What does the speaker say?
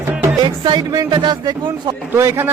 এক্সাইটমেন্টটা just দেখুন। তো এখানে।